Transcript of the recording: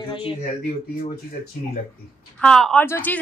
जो चीज़ हेल्दी होती है वो चीज़ अच्छी नहीं लगती। हाँ, और जो चीज़।